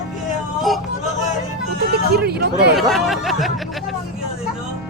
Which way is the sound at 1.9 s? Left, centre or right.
Right.